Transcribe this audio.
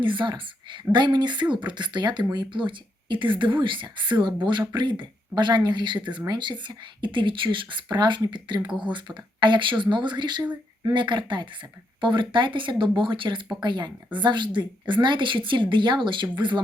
Зараз дай мені силу протистояти моїй плоті. І ти здивуєшся, сила Божа прийде. Бажання грішити зменшиться, і ти відчуєш справжню підтримку Господа. А якщо знову згрішили, не картайте себе. Повертайтеся до Бога через покаяння. Завжди. Знайте, що ціль диявола, щоб ви зламали.